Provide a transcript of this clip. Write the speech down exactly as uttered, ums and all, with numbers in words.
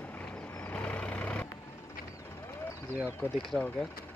ये आपको दिख रहा होगा।